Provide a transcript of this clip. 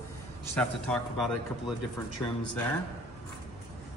Just have to talk about a couple of different trims there.